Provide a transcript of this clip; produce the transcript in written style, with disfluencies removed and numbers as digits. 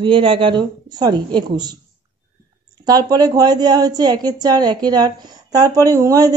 2-এর 11, sorry 21। তারপরে ঘয়ে দেওয়া হয়েছে 1-এর 4, 1-এর 8। তারপরে উঙয়।